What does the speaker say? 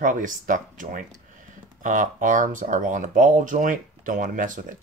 Probably a stuck joint. Arms are on a ball joint. Don't want to mess with it.